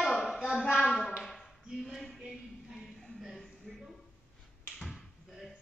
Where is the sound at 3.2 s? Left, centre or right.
Centre.